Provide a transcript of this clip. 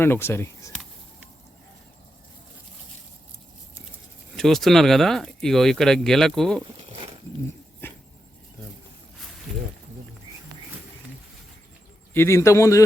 ఒకసారి చూస్తున్నారు కదా, ఇగో ఇక్కడ గెలకు ఇది ఇంతకుముందు.